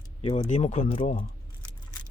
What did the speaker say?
요 리모컨으로.